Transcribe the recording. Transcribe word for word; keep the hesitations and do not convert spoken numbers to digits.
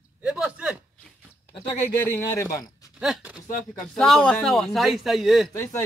Eh, boss, eh. Nataka hii gari ing'are bana. Eh. Usafi kabisa. Sawa sawa, sahi sahi eh. Sahi sahi.